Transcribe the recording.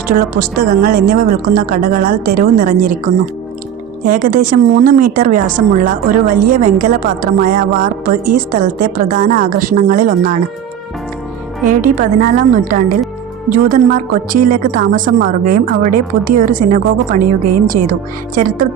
പുസ്തകങ്ങൾ എന്നിവ വിൽക്കുന്ന കടകളാൽ തെരുവ് നിറഞ്ഞിരിക്കുന്നു. ഏകദേശം 3 മീറ്റർ വ്യാസമുള്ള ഒരു വലിയ വെങ്കല പാത്രമായ വാർപ്പ് ഈ സ്ഥലത്തെ പ്രധാന ആകർഷണങ്ങളിലൊന്നാണ്. AD 14-ാം നൂറ്റാണ്ടിൽ ജൂതന്മാർ കൊച്ചിയിലേക്ക് താമസം മാറുകയും അവിടെ പുതിയൊരു സിനഗോഗ് പണിയുകയും ചെയ്തു. ചരിത്രത്തിൽ.